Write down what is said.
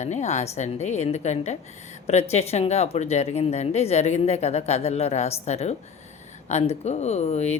ఆశ అండి. ఎందుకంటే ప్రత్యక్షంగా అప్పుడు జరిగిందండి. జరిగిందే కదా కథల్లో రాస్తారు. అందుకు.